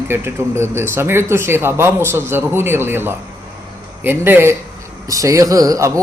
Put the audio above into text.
കേട്ടിട്ടുണ്ട്. എന്ത്? സമയത്തു ഷെയ്ഖ് അബാ മൂസ സർഹൂനി റളിയല്ലാഹു, എന്റെ ഷെയ്ഖ് അബൂ